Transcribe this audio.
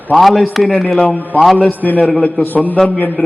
பாலஸ்தீன நிலம் பாலஸ்தீனர்களுக்கு சொந்தம் என்று.